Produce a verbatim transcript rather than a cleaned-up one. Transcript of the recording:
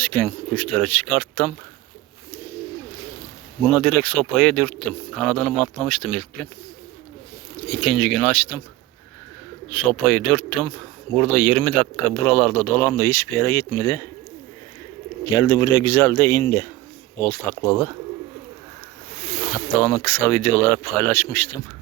Gün kuşları çıkarttım. Buna direkt sopayı dürttüm. Kanadını bantlamıştım ilk gün. İkinci gün açtım. Sopayı dürttüm. Burada yirmi dakika buralarda dolandı. Hiçbir yere gitmedi. Geldi buraya güzel de indi. Bol taklalı. Hatta onu kısa video olarak paylaşmıştım.